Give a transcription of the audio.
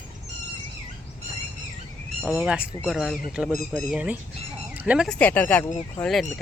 હવે વાસ્તુ કરવાનું એટલે બધું કરીએ નહીં. ને મેં તો સ્ટેટર કાઢવું ફોન લે ને બેટા.